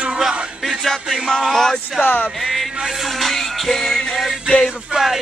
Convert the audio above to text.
Rock. Bitch, I think my heart stopped. Every night's a weekend, every day's a Friday.